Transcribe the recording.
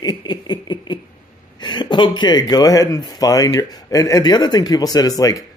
Okay, go ahead and find your... And the other thing people said is like,